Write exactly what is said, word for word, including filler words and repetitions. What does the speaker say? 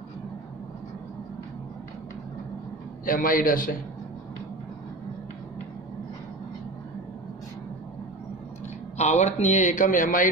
Amide હશે. આવર્તનીય એકમ એમાઇડ.